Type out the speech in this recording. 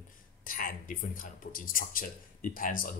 10 different kind of protein structure, depends on